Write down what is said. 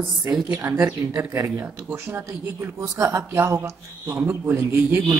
Cell के अंदर inter कर गया, तो क्वेश्चन आता है ये ग्लूकोज का अब क्या होगा? तो हम लोग बोलेंगे ये।